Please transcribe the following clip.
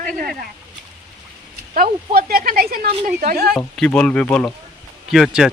তা উপর দিয়ে এখানটা এসে নামলে হইতো। কি বলবে বলো, কি হচ্ছে?